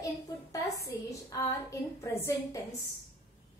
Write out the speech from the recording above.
Input passage are in present tense.